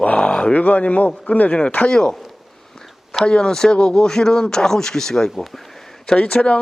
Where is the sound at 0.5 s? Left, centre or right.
Left.